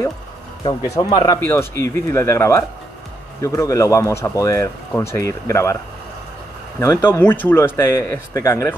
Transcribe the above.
Que aunque son más rápidos y difíciles de grabar, yo creo que lo vamos a poder conseguir grabar. De momento, muy chulo este cangrejo.